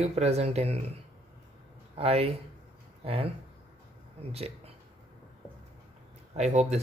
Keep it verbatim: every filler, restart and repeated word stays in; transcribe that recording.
Present in I and J. I hope this.